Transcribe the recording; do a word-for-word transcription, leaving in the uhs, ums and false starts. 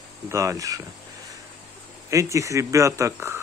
Дальше. Этих ребяток.